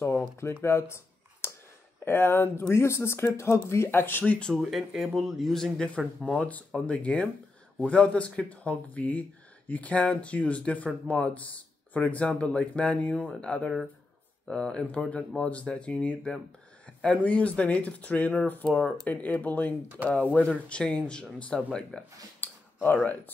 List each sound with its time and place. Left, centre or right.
0.4 s speech: left; by 4.6 s centre
4.6 s speech: centre
22.4 s a sound: left